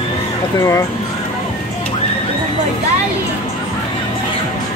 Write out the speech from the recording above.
Ate mo? Darling.